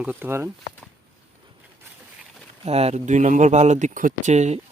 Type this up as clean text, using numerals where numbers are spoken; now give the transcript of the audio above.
করতে পারেন। আর 2 নম্বর ভালো দিক হচ্ছে